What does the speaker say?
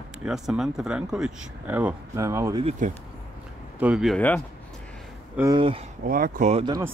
Ja sam Ante Vranković, evo da me malo vidite, to bi bio ja. Ovako, danas